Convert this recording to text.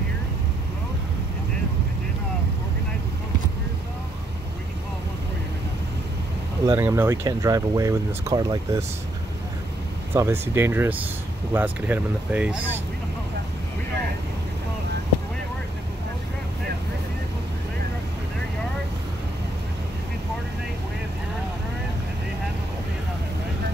Letting him know he can't drive away with his car like this. It's obviously dangerous. Glass could hit him in the face. We don't. So the way it works, if a tow truck takes your vehicle to their yard, you can coordinate with your insurance and they handle the fee and all that, right?